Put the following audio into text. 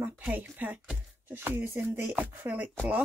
My paper, just using the acrylic block.